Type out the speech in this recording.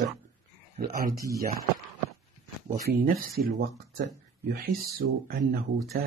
الأرضية، وفي نفس الوقت يحس أنه.